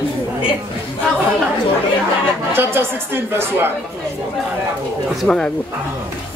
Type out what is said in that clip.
Chapter 16 verse 1. Simangaku.